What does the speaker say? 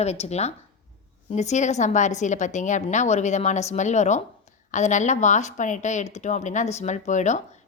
வச்சுக்கலாம். இந்த சீரக சம்பா அரிசியில் பார்த்தீங்க அப்படின்னா ஒரு விதமான ஸ்மெல் வரும். அதை நல்லா வாஷ் பண்ணிவிட்டோம் எடுத்துட்டோம் அப்படின்னா அந்த ஸ்மெல் போயிடும்.